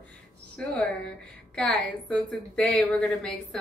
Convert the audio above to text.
Sure. Guys, so today we're gonna make some